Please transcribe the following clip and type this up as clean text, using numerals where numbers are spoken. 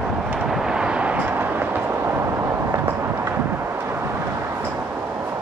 (no speech)